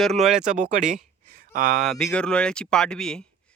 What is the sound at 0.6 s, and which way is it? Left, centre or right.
Speech, right.